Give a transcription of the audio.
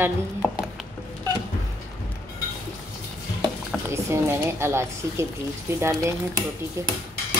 डाली है। इसमें मैंने इलायची के बीज भी डाले हैं छोटी के।